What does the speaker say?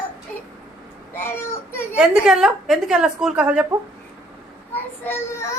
ఎందుకు వెళ్ళావు? ఎందుకు వెళ్ళావు స్కూల్కి అసలు చెప్పు.